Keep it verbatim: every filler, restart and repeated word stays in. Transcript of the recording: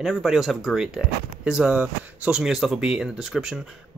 And everybody else have a great day. His uh, social media stuff will be in the description.